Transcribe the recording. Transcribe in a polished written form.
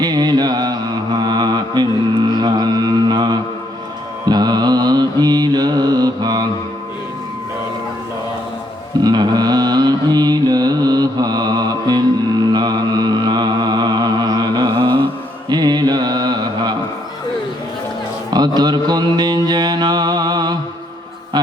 ইলাহা ইল্লাল্লাহ, লা ইলাহা, লা ইলাহা ইল্লাল্লাহ, লা ইলাহা। অতর কোন দিন যেন।